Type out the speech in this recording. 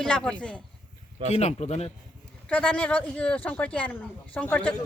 পড়ছে। কি নাম প্রধানের? প্রধানের শঙ্কর চেয়ারম্যান, শঙ্কর।